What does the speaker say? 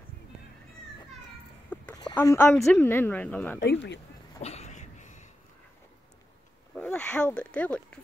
I'm zooming in right now, man. Are you really? Where the hell did they look?